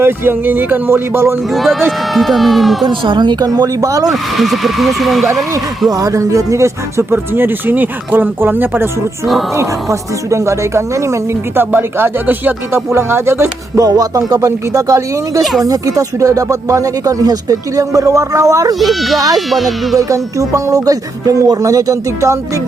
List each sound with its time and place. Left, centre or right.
0.0 s speech: right
1.5 s speech: centre
2.8 s speech: right
4.1 s speech: centre
5.9 s speech: right
7.1 s speech: right
9.6 s speech: right
11.6 s speech: right
12.9 s speech: right
13.8 s speech: right
18.7 s speech: centre
20.0 s speech: right